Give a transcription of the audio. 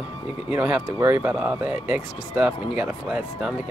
You don't have to worry about all that extra stuff when you got a flat stomach.